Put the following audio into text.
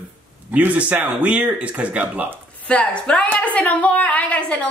music sound weird, it's because it got blocked. Facts. But I ain't gotta say no more. I ain't gotta say no